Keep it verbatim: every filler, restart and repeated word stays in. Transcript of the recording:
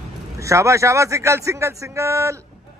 शाबाश शाबाश, single single single.